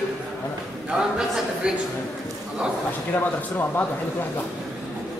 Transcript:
لو أنا مدخل differential، خلاص. عشان كده بقدر افصلهم عن بعض وأحل كل واحد لوحده.